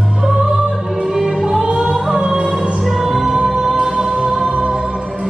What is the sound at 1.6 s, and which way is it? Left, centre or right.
Music, right.